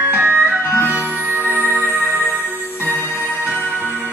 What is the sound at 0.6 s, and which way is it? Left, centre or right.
Music, left.